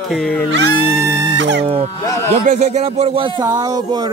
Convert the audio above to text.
Qué lindo. Yo pensé que era por WhatsApp o por...